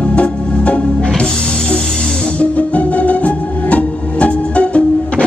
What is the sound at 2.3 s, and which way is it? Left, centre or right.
Music, left.